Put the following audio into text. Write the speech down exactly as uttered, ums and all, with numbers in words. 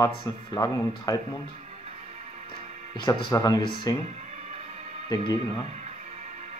Schwarzen Flaggen und Halbmond. Ich glaube, das war Ranveer Singh, der Gegner.